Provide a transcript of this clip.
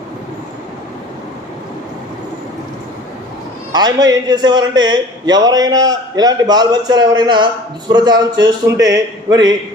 ఆయమ్మ ఏం చేసేవారంటే, ఎవరైనా ఇలాంటి బాలబచ్చాలు ఎవరైనా దుష్ప్రచారం చేస్తుంటే మరి